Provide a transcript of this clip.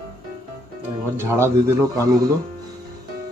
একবার ঝাড়া দিয়ে দিল কানগুলো।